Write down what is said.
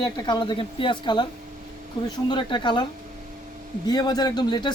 একটা কালার দেখেন, পেঁয়াজ কালার, খুবই সুন্দর একটা কালার, বিয়ে বাজার একদম লেটেস্ট।